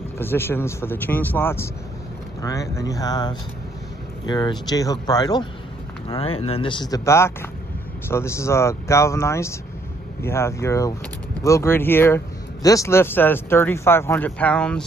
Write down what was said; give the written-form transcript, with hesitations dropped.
Positions for the chain slots. All right, then you have your J-hook bridle. All right, and then this is the back. So this is galvanized. You have your wheel grid here. This lift says 3,500 pounds.